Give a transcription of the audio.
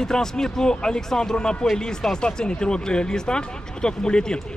Transmit lui Alexandru înapoi lista asta, ține, te rog, lista și cu tot cu buletin.